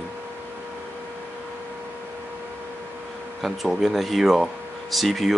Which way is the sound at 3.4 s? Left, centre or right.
Centre.